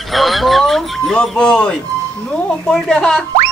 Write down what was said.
কত? 90। 90 টাকা।